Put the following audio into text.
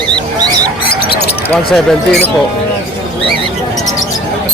170 na po.